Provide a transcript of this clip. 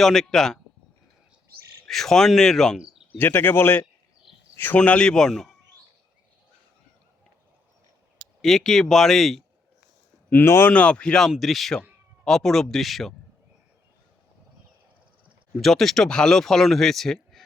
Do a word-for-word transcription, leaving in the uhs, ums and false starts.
অনেকটা স্বর্ণের রং, যেটাকে বলে সোনালি বর্ণ। একেবারেই নয়নাভিরাম দৃশ্য, অপরূপ দৃশ্য। যথেষ্ট ভালো ফলন হয়েছে।